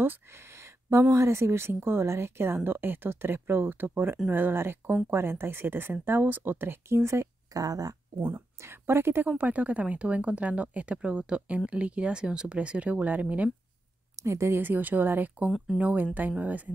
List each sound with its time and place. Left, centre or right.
0.8 s speech: right
7.5 s speech: right
8.3 s speech: right
9.3 s speech: right
14.2 s speech: right